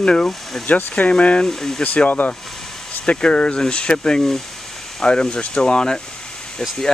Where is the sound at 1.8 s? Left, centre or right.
Left.